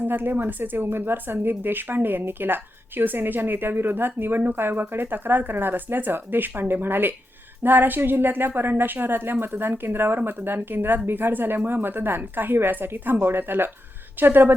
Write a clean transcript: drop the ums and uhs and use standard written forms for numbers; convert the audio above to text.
संघातले मनसेचे उमेदवार संदीप देशपांडे यांनी केला. शिवसेनेच्या नेत्याविरोधात निवडणूक आयोगाकडे तक्रार करणार असल्याचं देशपांडे म्हणाले. धाराशिव जिल्ह्यातल्या परंडा शहरातल्या मतदान केंद्रावर मतदान केंद्रात बिघाड झाल्यामुळे मतदान काही वेळासाठी थांबवण्यात आलं. छत्रपती.